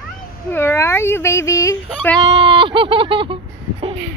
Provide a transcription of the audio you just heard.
Where are you, baby?